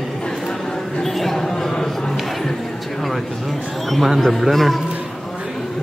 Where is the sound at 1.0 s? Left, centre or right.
Centre.